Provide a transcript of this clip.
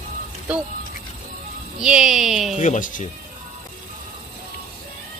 똑. 예. 그게 맛있지.